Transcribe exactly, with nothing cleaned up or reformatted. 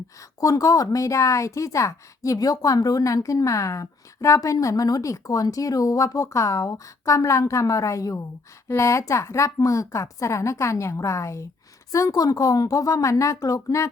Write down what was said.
คุณก็อดไม่ได้ที่จะหยิบยกความรู้นั้นขึ้นมา เราเป็นเหมือนมนุษย์อีกคนที่รู้ว่าพวกเขากำลังทำอะไรอยู่ และจะรับมือกับสถานการณ์อย่างไร ซึ่งคุณคงพบว่ามันน่ากลัวน่า